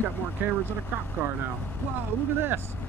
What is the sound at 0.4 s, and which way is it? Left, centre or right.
Speech, right.